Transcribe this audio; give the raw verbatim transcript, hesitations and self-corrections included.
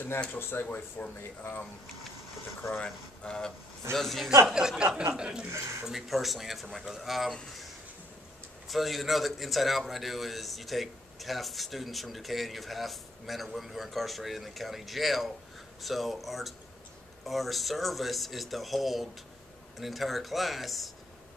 A natural segue for me um, with the crime. Uh, for those of you, for me personally and for my class, um, for those of you that know that Inside Out, what I do is you take half students from Duquesne, you have half men or women who are incarcerated in the county jail. So our our service is to hold an entire class.